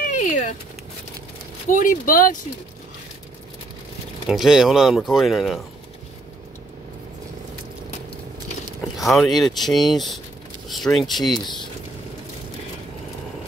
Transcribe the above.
Hey! $40. Okay, hold on. I'm recording right now. How to eat a cheese, string cheese.